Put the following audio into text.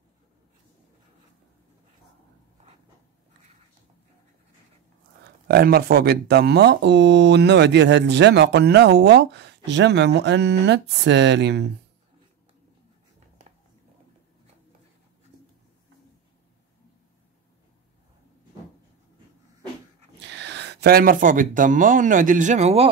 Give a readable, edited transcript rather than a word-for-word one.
فاعل مرفوع بالضمة، والنوع ديال هذا الجمع قلنا هو جمع مؤنث سالم. فاعل مرفوع بالضمة والنوع ديال الجمع هو.